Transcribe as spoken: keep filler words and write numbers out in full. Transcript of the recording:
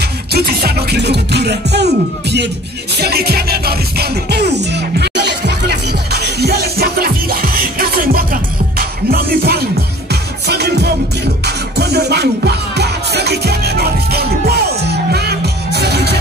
Tutti sanno che le culture uh, piedi. Se mi chiami non rispondo. Uh. Io le spacco la figa, io le spacco la figa. Cazzo in bocca, non mi parli. Fammi un po' un tiro, con due mani. Se mi chiami non rispondo. Wow. Se mi chiami.